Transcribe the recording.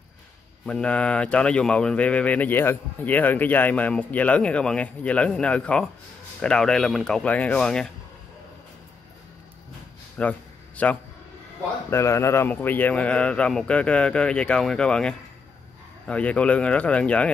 Mình cho nó vô màu mình VVV nó dễ hơn cái dây mà một dây lớn nha các bạn nghe. Cái dây lớn thì nó hơi khó. Cái đầu đây là mình cột lại nha các bạn nghe. Rồi xong. Đây là nó ra một cái video, ra một cái dây câu nha các bạn nghe. Rồi dây câu lươn rất là đơn giản.